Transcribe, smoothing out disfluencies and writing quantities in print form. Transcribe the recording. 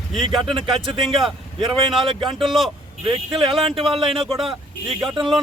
ఈ ఘటన ఖచ్చితంగా 24 గంటల్లో వ్యక్తులు ఎలాంటి వాళ్ళైనా కూడా ఈ ఘటనలో.